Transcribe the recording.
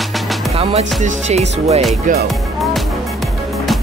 How much does Chase weigh? Go.